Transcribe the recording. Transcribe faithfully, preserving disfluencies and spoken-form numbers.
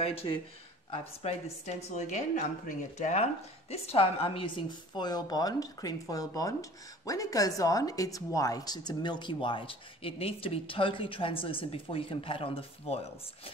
Going to, I've sprayed the stencil again, I'm putting it down. This time I'm using foil bond, cream foil bond. When it goes on, it's white, it's a milky white. It needs to be totally translucent before you can pat on the foils.